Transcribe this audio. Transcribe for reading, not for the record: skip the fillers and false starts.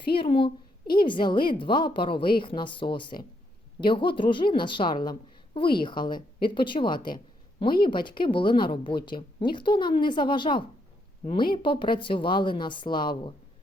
Фірму і взяли два парових насоси. Його дружина з Шарлем виїхали відпочивати. Мої батьки були на роботі. Ніхто нам не заважав. Ми попрацювали на славу.